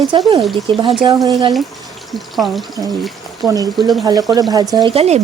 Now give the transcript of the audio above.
যাবে, ওইদিকে ভাজাও হয়ে গেল। পনিরগুলো ভালো করে ভাজা হয়ে গেলে।